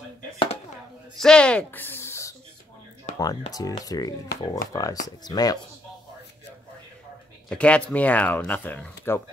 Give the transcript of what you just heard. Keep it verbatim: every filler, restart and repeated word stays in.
Six! One, two, three, four, five, six. Male. The cat's meow. Nothing. Go.